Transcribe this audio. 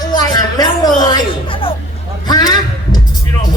หำเล่าเลย ฮะ พี่น้อง